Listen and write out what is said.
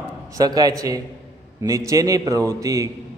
શકાય છે. નીચેની પ્રવૃત્તિ.